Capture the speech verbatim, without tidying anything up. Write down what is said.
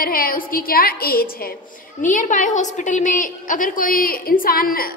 है, उसकी क्या एज है। Near by hospital में अगर कोई इंसान।